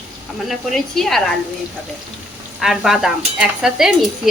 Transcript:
সামান্য করেছি, আর আলু এইভাবে আর বাদাম একসাথে মিশিয়ে।